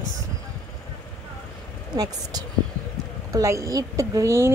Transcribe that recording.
Next ఒక light green.